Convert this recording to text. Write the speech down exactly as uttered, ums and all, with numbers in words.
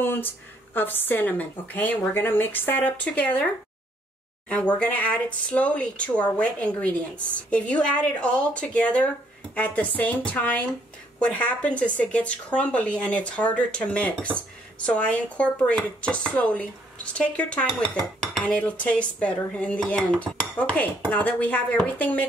Of cinnamon. Okay, and we're gonna mix that up together, and we're gonna add it slowly to our wet ingredients. If you add it all together at the same time, what happens is it gets crumbly and it's harder to mix. So I incorporate it just slowly. Just take your time with it, and it'll taste better in the end. Okay, now that we have everything mixed